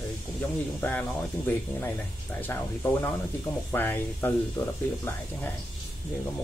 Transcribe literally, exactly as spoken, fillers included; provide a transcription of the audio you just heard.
Thì cũng giống như chúng ta nói tiếng Việt như thế này này, tại sao thì tôi nói nó chỉ có một vài từ tôi lặp đi lặp lại chẳng hạn, như có một.